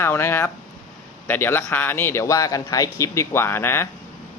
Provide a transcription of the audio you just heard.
นะครับ แต่เดี๋ยวราคานี่เดี๋ยวว่ากันท้ายคลิปดีกว่านะ